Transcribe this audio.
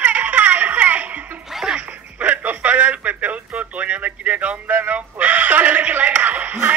Sai, sério. Eu tô falando, pô, perguntou, tô olhando aqui legal, não dá não, pô. Tô olhando aqui legal.